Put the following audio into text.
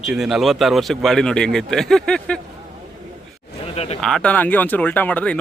46 ವರ್ಷಕ್ಕೆ ಬಾಡಿ ನೋಡಿ ಹೆಂಗೈತೆ. ಆಟೋನ ಹಂಗೆ ಒಂಚೂರು ಉಲ್ಟಾ ಮಾಡಿದ್ರೆ ಇನ್ನೂ.